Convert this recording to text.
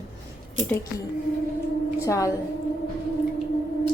এটা কি চাল?